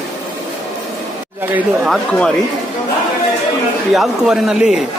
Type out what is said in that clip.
ಜಾಗ ಇದು ಆದ್ಕುವಾರಿ. ಈ ಆದ್ಕುವಾರಿನಲ್ಲಿ.